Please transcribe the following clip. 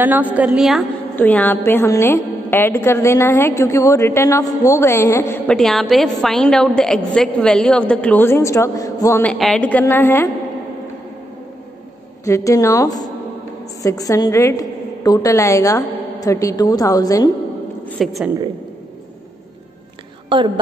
Of कर लिया तो यहाँ पे हमने ऐड कर देना है, क्योंकि वो रिटर्न ऑफ हो गए हैं, बट यहाँ पे find out the exact value of the closing stock वो हमें ऐड करना है। Return of 600, total आएगा 32,600। और।